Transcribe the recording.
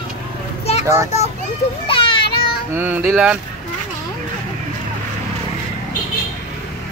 Xe ô tô của chúng ta đó. Ừ, đi lên.